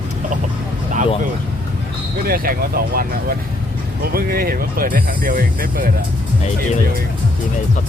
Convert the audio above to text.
ตาม ดวง สูตรก็เนี่ยแข่งมา2 วันอะวันผมเพิ่งได้เห็นว่าเปิดได้ครั้งเดียวเองได้เปิดอะ ไอ้ทีม เกมเดียวเอง ทีมไอ้ทด